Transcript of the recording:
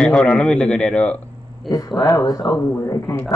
Hold on, let me look at that up. It's forever. It's over with. They can't.